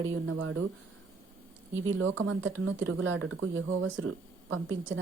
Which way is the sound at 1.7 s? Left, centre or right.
Right.